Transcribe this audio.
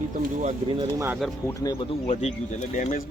તમે જુઓ, આ ગ્રીનરીમાં આગળ ફૂટ ને એ બધું વધી ગયું છે, એટલે ડેમેજ.